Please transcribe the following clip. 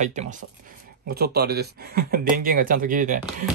入ってました。もうちょっとあれです。電源がちゃんと切れてない。